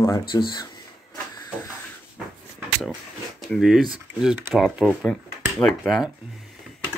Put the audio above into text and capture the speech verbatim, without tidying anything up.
Latches. So these just pop open like that.